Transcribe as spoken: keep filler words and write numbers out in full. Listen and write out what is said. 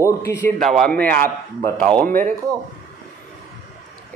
और किसी दवा में आप बताओ मेरे को।